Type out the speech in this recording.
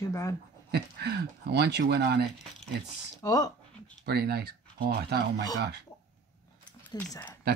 Too bad. Once you went on it, it's pretty nice. Oh, I thought, oh my gosh. What is that?